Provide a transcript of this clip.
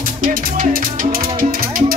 Que suena.